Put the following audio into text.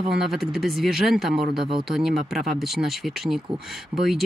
Nawet gdyby zwierzęta mordował, to nie ma prawa być na świeczniku, bo i